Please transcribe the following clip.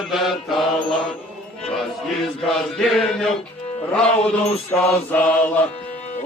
Щебетала, газді з газдиню правду сказала.